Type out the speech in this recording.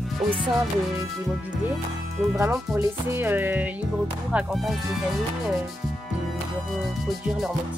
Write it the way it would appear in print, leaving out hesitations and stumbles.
au sein des mobiliers. Donc vraiment pour laisser libre cours à Quentin et Stéphanie de reproduire leurs motifs.